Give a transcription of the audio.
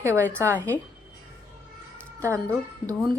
ठेवायचा आहे. तांदूळ धुवून.